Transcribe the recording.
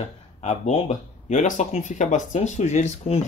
A bomba. E olha só como fica bastante sujeira escondida.